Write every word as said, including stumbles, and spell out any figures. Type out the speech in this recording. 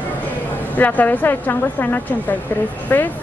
La cabeza de chango está en ochenta y tres pesos.